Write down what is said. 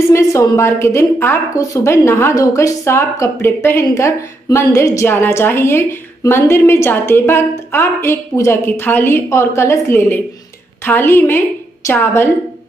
इसमें सोमवार के दिन आपको सुबह नहा धोकर साफ कपड़े पहनकर मंदिर जाना चाहिए। मंदिर में जाते वक्त आप एक पूजा की थाली और कलश ले लें। थाली में चावल,